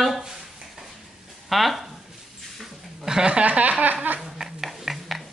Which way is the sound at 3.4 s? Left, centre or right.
Right.